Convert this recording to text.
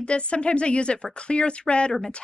Sometimes I use it for clear thread or metallic.